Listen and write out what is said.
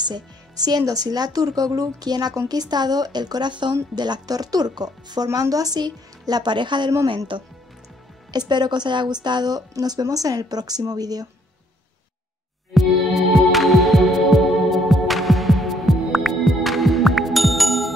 Siendo Sıla Türkoğlu quien ha conquistado el corazón del actor turco, formando así la pareja del momento. Espero que os haya gustado, nos vemos en el próximo vídeo.